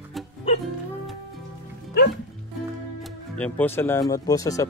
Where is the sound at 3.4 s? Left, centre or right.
Centre.